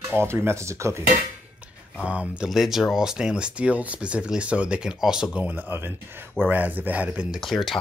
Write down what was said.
All three methods of cooking. The lids are all stainless steel, specifically so they can also go in the oven. Whereas if it had been the clear top